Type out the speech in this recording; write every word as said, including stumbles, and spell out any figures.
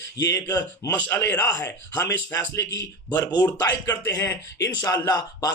ये एक मशअल राह है। हम इस फैसले की भरपूर तायद करते हैं। इंशाअल्लाह।